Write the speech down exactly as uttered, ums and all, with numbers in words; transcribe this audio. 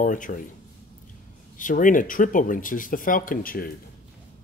Laboratory. Serena triple rinses the Falcon tube.